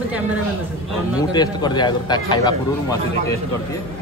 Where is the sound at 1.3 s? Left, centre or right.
Centre.